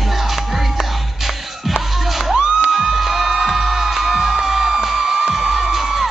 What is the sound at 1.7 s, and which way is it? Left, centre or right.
Music, centre.